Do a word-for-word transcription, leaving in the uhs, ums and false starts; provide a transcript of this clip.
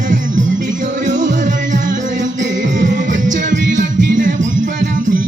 ഉണ്ണിക്കൊരു വരം ഞാൻ തരുന്നേ. പച്ച വിളക്കിനെ മുൻപനം.